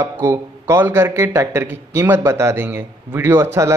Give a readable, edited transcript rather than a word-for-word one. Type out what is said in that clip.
आपको कॉल करके ट्रैक्टर की कीमत बता देंगे। वीडियो अच्छा लगा।